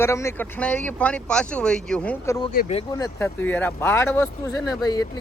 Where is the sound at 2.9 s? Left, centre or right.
Centre.